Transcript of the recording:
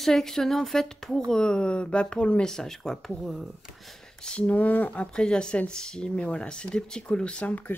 Sélectionné en fait pour le message, quoi. Sinon, après, il y a celle-ci. Mais voilà, c'est des petits colos simples que